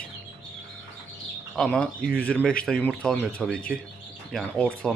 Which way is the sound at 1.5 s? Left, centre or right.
Centre.